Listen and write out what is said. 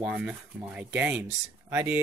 Won my games. I did.